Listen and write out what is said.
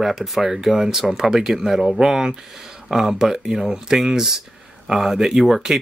Rapid fire gun, so I'm probably getting that all wrong. But, you know, things that you are capable.